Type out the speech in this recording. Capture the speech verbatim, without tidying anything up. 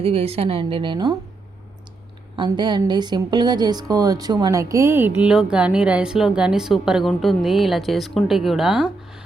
వేసానండి నేను. అంతే అండి, సింపుల్గా చేసుకోవచ్చు. మనకి ఇడ్లీలో కానీ రైస్లో కానీ సూపర్గా ఉంటుంది ఇలా చేసుకుంటే కూడా.